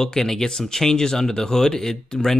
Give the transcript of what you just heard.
And it gets some changes under the hood. It